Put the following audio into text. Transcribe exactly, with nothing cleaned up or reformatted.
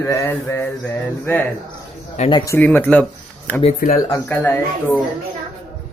Well well well well and actually मतलब अभी एक फिलहाल अंकल आए तो।